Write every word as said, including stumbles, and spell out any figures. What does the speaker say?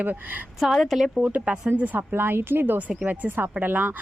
சாதத்திலே போட்டு பிசைஞ்சு சாப்பிட்லாம், இட்லி தோசைக்கு வச்சு சாப்பிடலாம்.